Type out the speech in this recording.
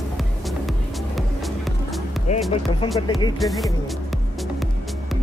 एक बार कंफर्म करते यही ट्रेन है कि नहीं है।